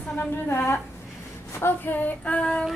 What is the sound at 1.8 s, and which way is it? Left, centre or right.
Child singing, left.